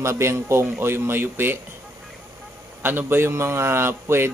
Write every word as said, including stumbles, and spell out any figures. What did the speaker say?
Mabengkong o yung mayupi? Ano ba yung mga pwede